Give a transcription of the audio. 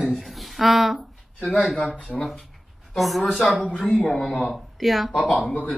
啊。现在你看行了，到时候下一步不是木工了吗？对呀。把板子都可以。